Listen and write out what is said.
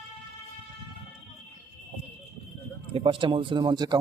এই পাশটা মধুসূদন মঞ্চের।